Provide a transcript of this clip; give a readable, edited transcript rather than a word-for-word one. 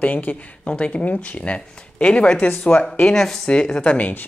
Não tem que mentir, né? Ele vai ter sua NFC, exatamente.